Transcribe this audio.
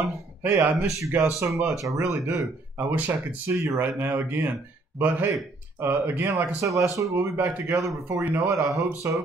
Hey, I miss you guys so much. I really do. I wish I could see you right now again. But hey, again, like I said last week, we'll be back together before you know it. I hope so.